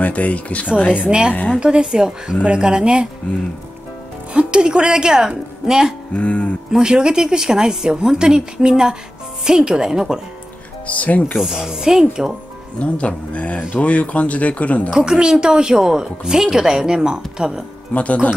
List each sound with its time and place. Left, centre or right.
0.0 s speech: left
1.0 s a woman's voice: right
4.3 s a woman's voice: right
6.1 s speech: left
6.8 s a woman's voice: right
10.9 s speech: left
11.3 s a woman's voice: centre
12.7 s speech: left
15.0 s a woman's voice: centre
17.9 s speech: left